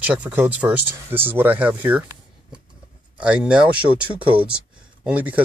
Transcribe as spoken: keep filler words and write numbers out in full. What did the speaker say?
Check for codes first. This is what I have here. I now show two codes only because